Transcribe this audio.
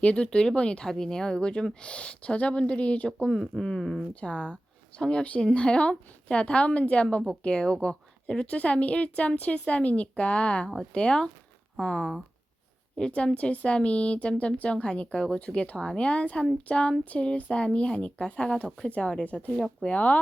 얘도 또 1번이 답이네요. 이거 좀 저자분들이 조금 자, 성의 없이 있나요? 자, 다음 문제 한번 볼게요. 요거 루트 3이 1.73이니까 어때요? 1.732 점점점 가니까 요거 두 개 더하면 3.732 하니까 4가 더 크죠. 그래서 틀렸고요.